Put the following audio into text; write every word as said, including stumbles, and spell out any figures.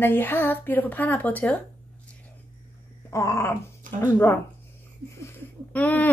Then you have beautiful pineapple too. Ah, mm.